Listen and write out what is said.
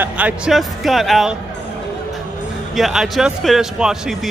I just got out. Yeah, I just finished watching the